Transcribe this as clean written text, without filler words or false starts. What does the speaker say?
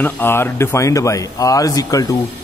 R defined by R is equal to.